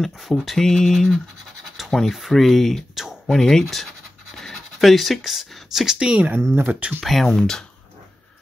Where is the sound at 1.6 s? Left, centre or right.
Centre.